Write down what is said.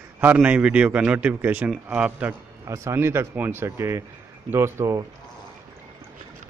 हर नई वीडियो का नोटिफिकेशन आप तक आसानी तक पहुंच सके। दोस्तों।